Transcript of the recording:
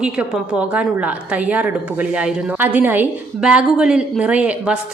ക്കൊപ്പം പോകാനുള്ള തയ്യാറെടുപ്പുകളിലായിരുന്നു. അതിനായി ബാഗുകളിൽ നിറയെ.